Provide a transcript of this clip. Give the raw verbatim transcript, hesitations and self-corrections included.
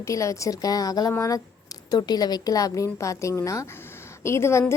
தொட்டியில் வச்சுருக்கேன், அகலமான தொட்டியில் வைக்கல அப்படின்னு பார்த்தீங்கன்னா இது வந்து.